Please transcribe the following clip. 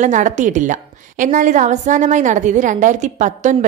നടത്തിയിട്ടില്ല. എന്നാൽ ഇത് അവസാനമായി നടത്തിയത് 2019.